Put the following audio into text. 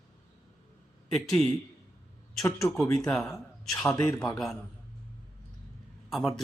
একটি ছোট্ট কবিতা, ছাদের বাগান। আমার।